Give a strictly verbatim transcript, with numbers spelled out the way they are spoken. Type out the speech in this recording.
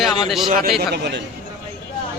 আমাদের সাথেই থাকুন। বলেন।